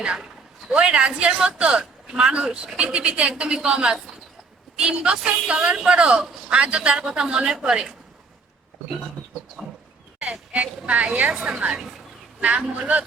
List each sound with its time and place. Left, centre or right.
0.0 s a woman's voice: centre
9.2 s a sound: centre
10.5 s a woman's voice: right; by 11.9 s centre
12.4 s a woman's voice: right